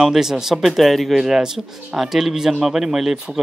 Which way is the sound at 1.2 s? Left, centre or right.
Centre.